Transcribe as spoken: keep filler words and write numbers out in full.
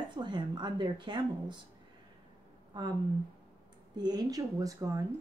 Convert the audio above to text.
Bethlehem on their camels, um, the angel was gone.